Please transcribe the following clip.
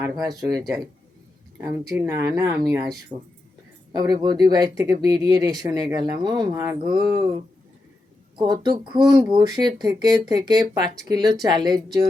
Nervous হয়ে যাই। আমি বলছি না না আমি আসবো। তারপরে বৌদি বাড়ির থেকে বেরিয়ে রেশনে গেলাম। ও মা গো, কতক্ষণ বসে থেকে থেকে 5 কিলো চালের জন্য।